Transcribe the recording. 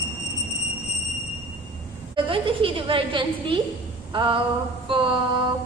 We're going to heat it very gently for